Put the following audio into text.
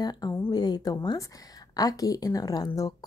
A un videito más aquí en Ahorrando.